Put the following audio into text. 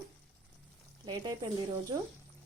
Late అయిపోయింది ఈరోజు.